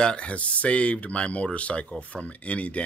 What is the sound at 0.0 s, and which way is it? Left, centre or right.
Speech, centre.